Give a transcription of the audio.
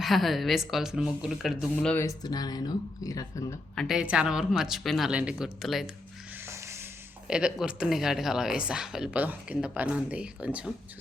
వేసుకోవాల్సిన ముగ్గులు ఇక్కడ దుమ్ములో వేస్తున్నా నేను ఈ రకంగా. అంటే చాలా వరకు మర్చిపోయినా లేండి, గుర్తులేదు. ఏదో గుర్తున్నాయి కాడికి అలా వేసా. వెళ్ళిపోదాం, కింద పని ఉంది కొంచెం.